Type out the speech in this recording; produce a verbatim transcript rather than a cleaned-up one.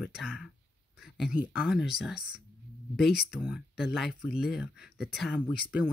Time. And he honors us based on the life we live, the time we spend.